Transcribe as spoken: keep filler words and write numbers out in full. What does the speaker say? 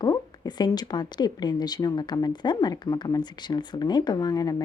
செஞ்சு பார்த்துட்டு எப்படி இருந்துச்சுன்னு உங்கள் கமெண்ட்ஸை மறக்காம கமெண்ட் செக்ஷனில் சொல்லுங்கள். இப்போ வாங்க நம்ம.